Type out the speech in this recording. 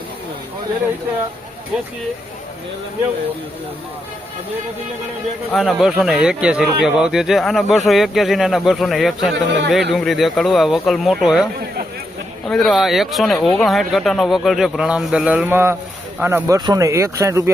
70, 80, 90. આના 281 રૂપિયા ભાવ થયો છે. આના 281 ને આના 261. તમને બે ડુંગળી દેખાડું. આ વકલ મોટો છે મિત્રો. આ 159 કટ્ટાનો વકલ છે પ્રણામ દલાલમાં. આના 261 રૂપિયા.